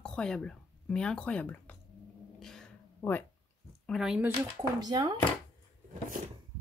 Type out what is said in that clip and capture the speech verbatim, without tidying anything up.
Incroyable, mais incroyable. Ouais. Alors, il mesure combien?